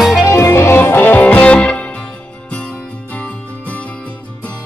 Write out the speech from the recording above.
(no speech)